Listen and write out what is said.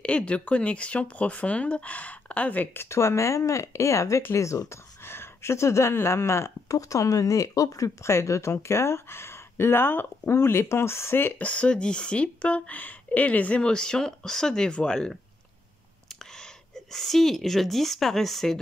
Et de connexion profonde avec toi-même et avec les autres. Je te donne la main pour t'emmener au plus près de ton cœur, là où les pensées se dissipent et les émotions se dévoilent. Si je disparaissais.